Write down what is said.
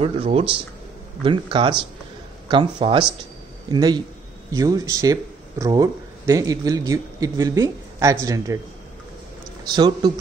Roads, when cars come fast in the U-shaped road, then it will be accidented. So to